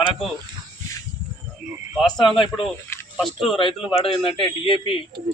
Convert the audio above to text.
మనకు వాస్తవంగా ఇప్పుడు ఫస్ట్ రైతులు వాడేది ఏంటంటే డిఏపి.